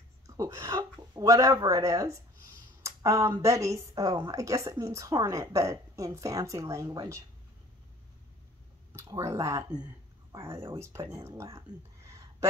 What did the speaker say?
Whatever it is. Betty's, oh, I guess it means hornet, but in fancy language. Or Latin. Why are they always putting it in Latin? But